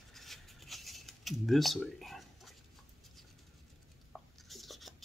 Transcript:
This way.